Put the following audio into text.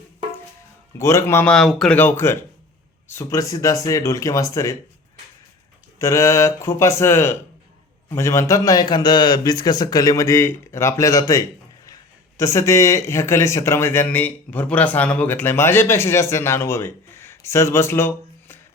गोरख मामा उक्कडगावकर सुप्रसिद्ध असे ढोलके मास्तर आहेत. तर खूप असं म्हणजे म्हणतात ना, एखादं बीज कसं कलेमध्ये रापल्या जातं आहे, तसं ते ह्या कले क्षेत्रामध्ये त्यांनी भरपूर असा अनुभव घेतला आहे. माझ्यापेक्षा जास्त त्यांना अनुभव आहे. सहज बसलो.